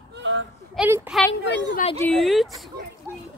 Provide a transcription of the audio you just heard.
It is penguins, my dudes.